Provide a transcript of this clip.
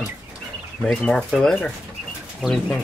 Make more for later. What do you think?